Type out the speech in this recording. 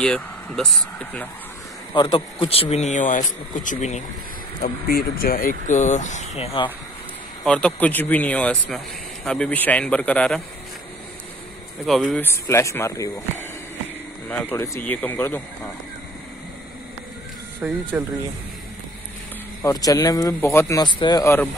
ये बस इतना, और तो कुछ भी नहीं हुआ इसमें, कुछ भी नहीं। अब भी रुक जाओ एक यहाँ, और तो कुछ भी नहीं हुआ इसमें। अभी भी शाइन बरकरार है, देखो अभी भी फ्लैश मार रही है वो। मैं थोड़ी सी ये कम कर दूँ, हाँ सही चल रही है और चलने में भी बहुत मस्त है। और।